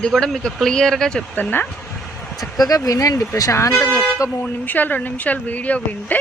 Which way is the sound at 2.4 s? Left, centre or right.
Left.